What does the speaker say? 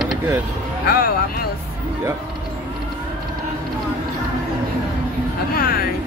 Good. Oh, almost. Yep. Come on.